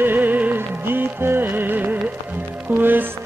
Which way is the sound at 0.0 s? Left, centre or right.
Right.